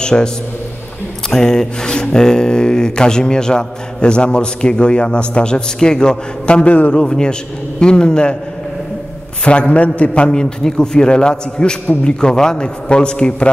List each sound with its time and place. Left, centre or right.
0.0 s a man's voice: centre
1.3 s speech: centre; by 7.0 s left
7.0 s a man's voice: centre
9.4 s speech: left